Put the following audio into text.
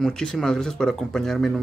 Muchísimas gracias por acompañarme en un